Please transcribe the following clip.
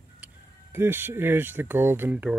This is the Golden Door.